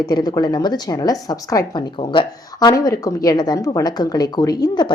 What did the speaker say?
தெரிந்து கொள்ள நமது சேனலை சப்ஸ்கிரைப் பண்ணிக்கோங்க. அனைவருக்கும் எனது அன்பு வணக்கங்களை கூறி இந்த